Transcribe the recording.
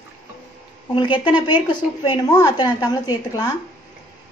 உங்களுக்கு எத்தனை பேருக்கு சூப் வேணுமோ அத்தனை டம்ளர் சேர்த்துக்கலாம்.